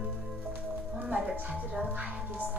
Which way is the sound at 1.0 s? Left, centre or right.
Right.